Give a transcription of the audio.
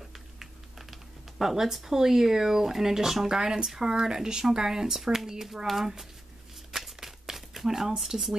But let's pull you an additional guidance card, additional guidance for Libra. What else does